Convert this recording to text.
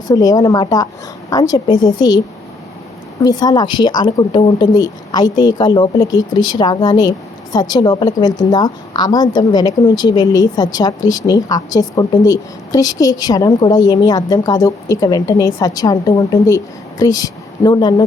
లేవనమాట అని చెప్పేసేసి విశాలాక్షి అనుకుంటూ ఉంటుంది. అయితే ఇక లోపలికి క్రిష్ రాగానే సత్య లోపలికి వెళ్తుందా? అమాంతం వెనక నుంచి వెళ్ళి సత్య క్రిష్ని హక్ చేసుకుంటుంది. క్రిష్కి క్షణం కూడా ఏమీ అర్థం కాదు. ఇక వెంటనే సత్య అంటూ ఉంటుంది, క్రిష్ నువ్వు నన్ను